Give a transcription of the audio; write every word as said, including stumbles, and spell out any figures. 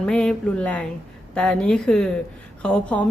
ไม่รุนแรง แต่อันนี้คือเขาพร้อม